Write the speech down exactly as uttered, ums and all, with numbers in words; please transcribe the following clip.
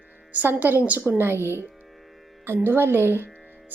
సంతరించుకున్నాయి. అందువల్లే.